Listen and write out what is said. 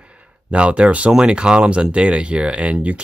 Now, there are so many columns and data here, and you